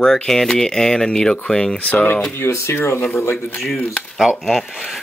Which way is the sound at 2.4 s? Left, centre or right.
Left.